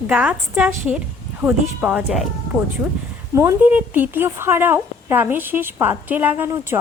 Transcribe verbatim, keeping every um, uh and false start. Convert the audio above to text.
গাছ চাষের হদিশ পাওয়া যায় প্রচুর। মন্দিরের তৃতীয় ফারাও রামেসেস পাত্রে লাগানো।